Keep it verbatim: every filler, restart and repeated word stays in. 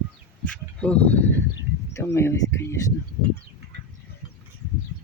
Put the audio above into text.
Фух, втомились, звісно.